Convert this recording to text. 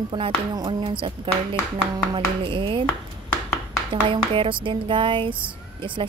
Po natin yung onions at garlic ng maliliit. Tsaka yung carrots din guys. I-slice.